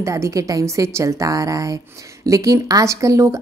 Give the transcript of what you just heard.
दादी के टाइम से चलता आ रहा है। लेकिन आजकल लोग